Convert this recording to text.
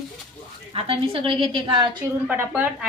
आता मी सगळे घेते का चिरून पटापट.